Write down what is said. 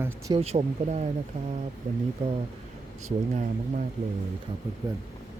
เที่ยวชมก็ได้นะครับ วันนี้ก็ สวยงามมากๆเลยครับเพื่อนๆ